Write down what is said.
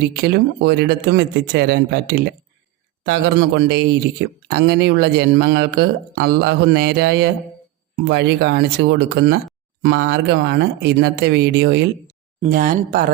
ഒരിക്കലും ഒരിടത്തും എത്തിച്ചേരാൻ പറ്റില്ല, തകർന്നുകൊണ്ടേയിരിക്കും. അങ്ങനെയുള്ള ജന്മങ്ങൾക്ക് അള്ളാഹു നേരായ വഴി കാണിച്ചു കൊടുക്കുന്ന മാർഗമാണ് ഇന്നത്തെ വീഡിയോയിൽ ഞാൻ.